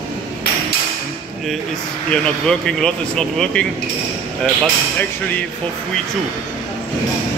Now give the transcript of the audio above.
And is here not working, a lot is not working, but actually for free too.